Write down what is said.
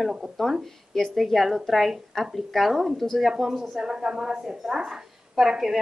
Melocotón y este ya lo trae aplicado. Entonces ya podemos hacer la cámara hacia atrás para que vean.